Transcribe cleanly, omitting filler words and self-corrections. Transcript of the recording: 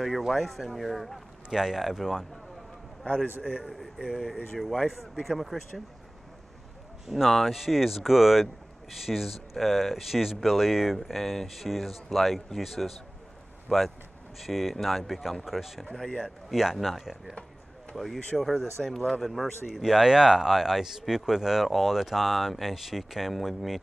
Your wife and your... Yeah, everyone. How does is your wife become a Christian? No, she is good. She's believe and she's like Jesus, but she not become Christian. Not yet. Yeah, not yet. Yeah. Well, you show her the same love and mercy. Yeah. I speak with her all the time, and she came with me.